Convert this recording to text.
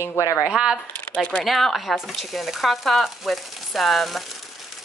Whatever I have. Like right now, I have some chicken in the crock pot with some